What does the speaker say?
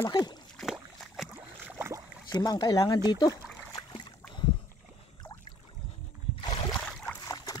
Laki. Sima ang kailangan dito.